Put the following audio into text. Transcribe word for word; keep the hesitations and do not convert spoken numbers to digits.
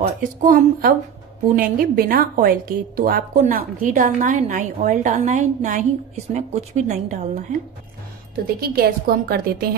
और इसको हम अब भूनेंगे बिना ऑयल के। तो आपको ना घी डालना है, ना ही ऑयल डालना है, ना ही इसमें कुछ भी नहीं डालना है। तो देखिए गैस को हम कर देते हैं।